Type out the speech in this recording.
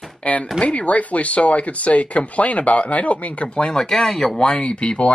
and maybe rightfully so, I could say complain about, and I don't mean complain like, you whiny people.